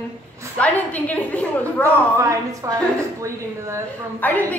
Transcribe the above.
I didn't think anything was wrong. Fine, it's fine. I'm just bleeding to death. I didn't think.